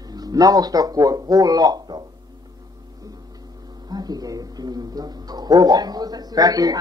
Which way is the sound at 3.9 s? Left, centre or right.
Right.